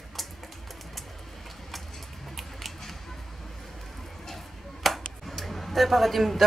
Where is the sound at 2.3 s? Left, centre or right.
Centre.